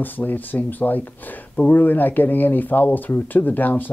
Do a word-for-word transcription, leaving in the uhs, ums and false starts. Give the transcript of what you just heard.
It seems like, but we're really not getting any follow through to the downside.